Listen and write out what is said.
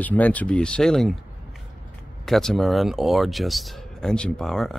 It's meant to be a sailing catamaran or just engine power.